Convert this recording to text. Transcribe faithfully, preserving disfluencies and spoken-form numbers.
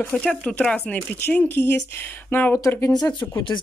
Хотят, тут разные печеньки есть. На вот организацию какую-то.